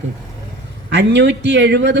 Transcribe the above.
570.